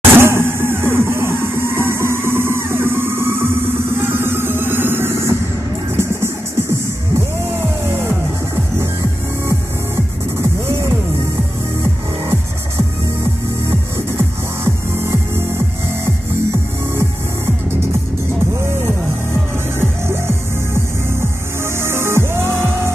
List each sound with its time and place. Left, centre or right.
0.1 s music: right
9.5 s music: right
18.5 s music: right